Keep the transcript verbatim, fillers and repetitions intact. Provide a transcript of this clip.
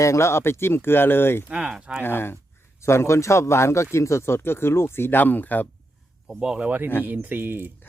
งแล้วเอาไปจิ้มเกลือเลย อ่าใช่ครับ อ่าส่วนคนชอบหวานก็กินสดๆ ก็คือลูกสีดำครับ ผมบอกเลยว่าที่นี่อินทรีย์